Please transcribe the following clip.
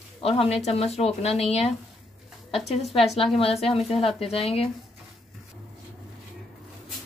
और हमने चम्मच रोकना नहीं है। अच्छे से स्पैचुला की मदद से हम इसे हिलाते जाएंगे।